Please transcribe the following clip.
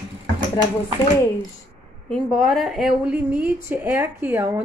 Para vocês, embora o limite é aqui, ó,